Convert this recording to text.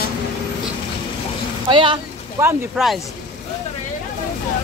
Oh yeah, gwa m the price.